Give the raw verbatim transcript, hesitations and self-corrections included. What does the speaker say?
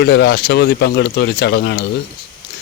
ഇവിടെ രാഷ്ട്രപതി പങ്കെടുത്ത ഒരു ചടങ്ങാണിത്.